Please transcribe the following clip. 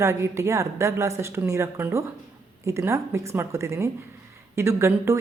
ರಾಗಿ ಹಿಟ್ಟಿಗೆ ಅರ್ಧ ಗ್ಲಾಸಷ್ಟು ನೀರು ಹಾಕ್ಕೊಂಡು ಇದನ್ನು ಮಿಕ್ಸ್ ಮಾಡ್ಕೊತಿದ್ದೀನಿ. ಇದು ಗಂಟು.